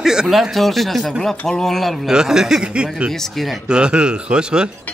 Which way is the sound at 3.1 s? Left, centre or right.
Centre.